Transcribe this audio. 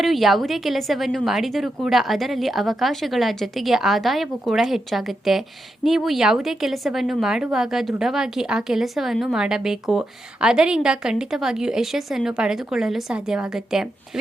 ಯಾವುದೇ ಕೆಲಸವನ್ನು ಮಾಡಿದರೂ ಕೂಡ ಅದರಲ್ಲಿ ಅವಕಾಶಗಳ ಜೊತೆಗೆ ಆದಾಯವೂ ಕೂಡ ಹೆಚ್ಚಾಗುತ್ತೆ. ನೀವು ಯಾವುದೇ ಕೆಲಸವನ್ನು ಮಾಡುವಾಗ ದೃಢವಾಗಿ ಆ ಕೆಲಸವನ್ನು ಮಾಡಬೇಕು. ಅದರಿಂದ ಖಂಡಿತವಾಗಿಯೂ ಯಶಸ್ಸನ್ನು ಪಡೆದುಕೊಳ್ಳಲು ಸಾಧ್ಯವಾಗುತ್ತೆ.